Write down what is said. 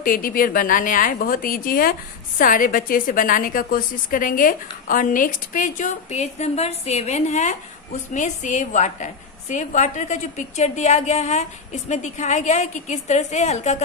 Teddy bear बनाने आए, बहुत इजी है, सारे बच्चे इसे बनाने का कोशिश करेंगे। और नेक्स्ट पेज जो पेज नंबर 7 है उसमें save water का जो पिक्चर दिया गया है इसमें दिखाया गया है कि किस तरह से हल्का।